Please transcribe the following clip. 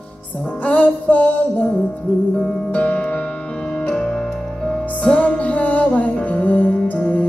So I followed through. Somehow I ended.